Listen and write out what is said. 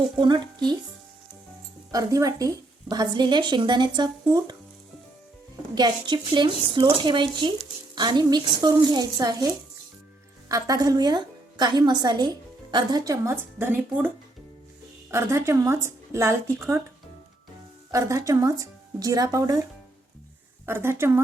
Coconut किस, अर्धी वाटी भाजलेल्या शेंगदाण्याचा कूट. गॅसची फ्लेम स्लो ठेवायची आणि मिक्स करून घ्यायचं आहे. आता घालूया काही मसाले. अर्धा चम्मच धनेपूड, अर्धा चम्मच लाल तिखट, अर्धा चम्मच जिरा पावडर, अर्धा चम्मच.